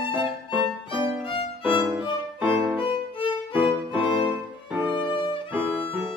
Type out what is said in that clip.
(no speech)